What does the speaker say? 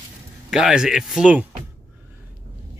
Guys, it flew.